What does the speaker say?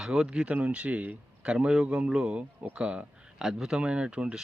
భగవద్గీత నుంచి కర్మయోగంలో ఒక అద్భుతమైనటువంటి.